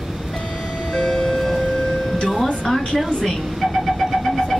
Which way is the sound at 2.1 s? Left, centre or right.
Centre.